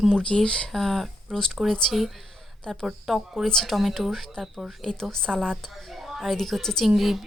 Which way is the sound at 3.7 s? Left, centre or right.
Centre.